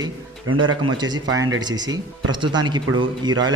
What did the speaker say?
రెండో రకం వచ్చేసి 500 cc. ప్రస్తుతానికి ఇప్పుడు ఈ రాయల్